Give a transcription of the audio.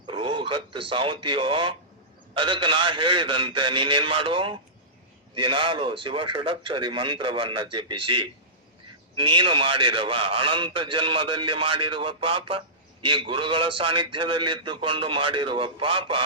ರೋಗ ಹತ್ತು ಸಾವುತಿಯೋ. ಅದಕ್ಕೆ ನಾ ಹೇಳಿದಂತೆ ನೀನೇನ್ ಮಾಡು, ದಿನಾಲು ಶಿವ ಷಡಕ್ಷರಿ ಮಂತ್ರವನ್ನ ಜಪಿಸಿ ನೀನು ಮಾಡಿರುವ ಅನಂತ ಜನ್ಮದಲ್ಲಿ ಮಾಡಿರುವ ಪಾಪ, ಈ ಗುರುಗಳ ಸಾನ್ನಿಧ್ಯದಲ್ಲಿದ್ದುಕೊಂಡು ಮಾಡಿರುವ ಪಾಪ.